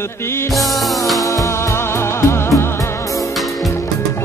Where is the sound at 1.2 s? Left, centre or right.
Left.